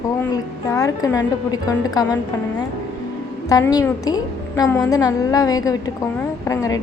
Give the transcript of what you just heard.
உங்களுக்கு யாருக்கு நண்டு பிடிக்கும்ன்ட்டு கமெண்ட் பண்ணுங்கள். தண்ணி ஊற்றி நம்ம வந்து நல்லா வேக விட்டுக்கோங்க. பாருங்கள், ரெடி.